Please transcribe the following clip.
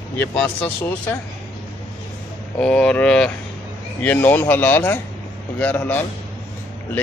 ये pasta sauce है और ये नॉन हलाल है, गैर हलाल।